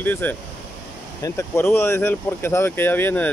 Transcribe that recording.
Dice, gente cueruda, dice él, porque sabe que ya viene.